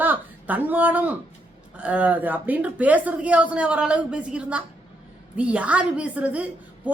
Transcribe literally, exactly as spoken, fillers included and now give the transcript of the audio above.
தன்மானம் அஹ், அது அப்படின்று பேசுறதுக்கே யோசனை வர அளவுக்கு பேசிக்கிட்டு இருந்தா. இது யாரு பேசுறது?